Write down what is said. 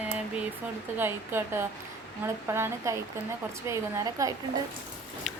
Beef എടുത്ത് കഴിക്കുക കേട്ടോ. ഞങ്ങളിപ്പോഴാണ് കഴിക്കുന്നത്. കുറച്ച് വൈകുന്നേരമൊക്കെ ആയിട്ടുണ്ട്.